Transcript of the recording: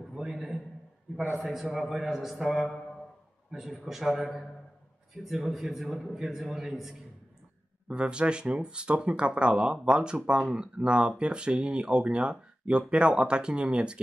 Wojny i pana Stanisława Wojna została właśnie w koszarach w twierdzy modlińskiej. We wrześniu w stopniu kaprala walczył pan na pierwszej linii ognia i odpierał ataki niemieckie.